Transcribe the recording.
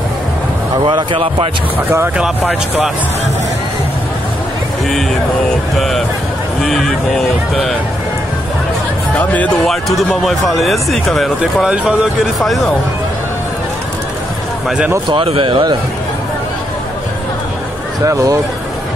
Agora aquela parte clássica. Imhotep, Imhotep. Dá medo, o Arthur do Mamãe Falei é zica, velho. Não tem coragem de fazer o que ele faz, não. Mas é notório, velho, olha. Você é louco.